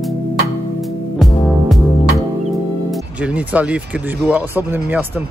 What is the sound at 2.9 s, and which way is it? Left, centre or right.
Speech, centre.